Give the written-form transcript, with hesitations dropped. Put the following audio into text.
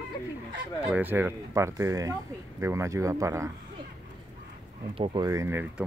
Puede ser parte de una ayuda para un poco de dinerito.